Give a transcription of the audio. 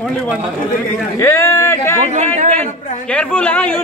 Only one. Hey, 10, 10, 10. Careful, huh? You.